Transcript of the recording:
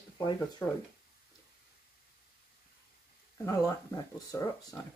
The flavour through. And I like maple syrup, so.